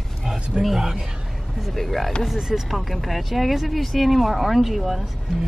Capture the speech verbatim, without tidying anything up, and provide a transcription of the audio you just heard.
Oh, that's a big need. Rock. This is a big rock. This is his pumpkin patch. Yeah, I guess if you see any more orangey ones.